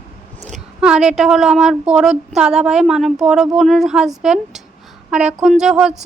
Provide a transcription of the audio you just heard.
আর এটা হলো আমার বড় দাদাভাই, মানে বড় বোনের হাজব্যান্ড। আর এখন যে হচ্ছে।